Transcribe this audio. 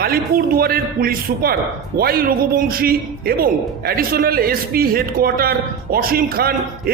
আলিপুরদুয়ারের police super Y Raghuvanshi এবং additional SP headquarter Asim Khan.